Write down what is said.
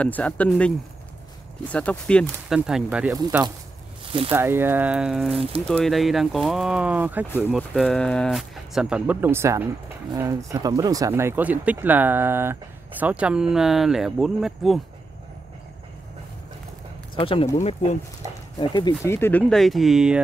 Xã Tân Ninh, thị xã Tóc Tiên, Tân Thành, Bà Rịa Vũng Tàu. Hiện tại chúng tôi đây đang có khách gửi một sản phẩm bất động sản. Sản phẩm bất động sản này có diện tích là 604 m². 604 m². Cái vị trí tôi đứng đây thì